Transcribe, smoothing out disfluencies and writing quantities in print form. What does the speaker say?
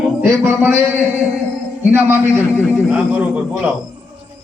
એ પ્રમાણે ઇનામ આપી દે. હા, બરોબર, બોલાવો.